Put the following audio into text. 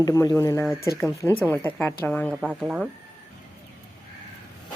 மல்லி ஒன்று நான் வச்சுருக்கேன் ஃப்ரெண்ட்ஸ். உங்கள்கிட்ட காட்டுறேன், வாங்க பார்க்கலாம்.